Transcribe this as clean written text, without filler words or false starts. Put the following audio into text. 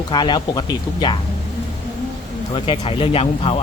กค้าแล้วปกติทุกอย่าง เอาไว้แก้ไขเรื่องยางหุ้มเพลา